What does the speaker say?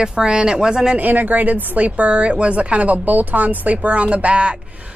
Different. It wasn't an integrated sleeper. It was a kind of a bolt-on sleeper on the back.